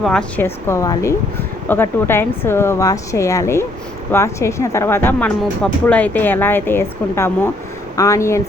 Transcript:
Wash చేసుకోవాలి. ఒక 2 times wash చేయాలి. వాష్ చేసిన తర్వాత మనము పప్పులో అయితే ఎలా అయితే వేసుకుంటామో ఆనియన్స్.